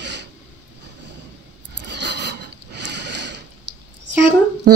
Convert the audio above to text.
Sådan.